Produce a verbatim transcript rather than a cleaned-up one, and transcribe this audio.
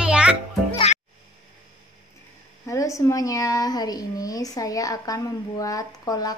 Ya. Halo semuanya, hari ini saya akan membuat kolak.